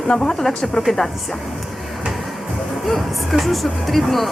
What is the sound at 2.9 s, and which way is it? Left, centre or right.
Speech, centre.